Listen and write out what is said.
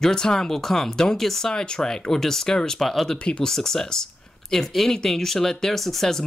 Your time will come. Don't get sidetracked or discouraged by other people's success. If anything, you should let their success